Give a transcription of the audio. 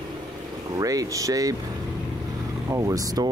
Great shape. All restored.